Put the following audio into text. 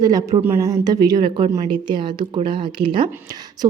Upload ಮಾಡೋಣ ಅಂತ video record ಮಾಡಿದ್ದೆ, ಅದು ಕೂಡ ಆಗಿಲ್ಲ. ಸೊ.